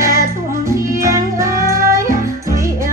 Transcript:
ทุ่มเทียงเอ้ย